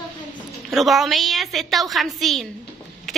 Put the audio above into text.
456.